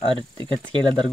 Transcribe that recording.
Ar kad skelė dar.